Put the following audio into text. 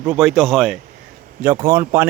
প্রবাহিত হয়। যখন পানি।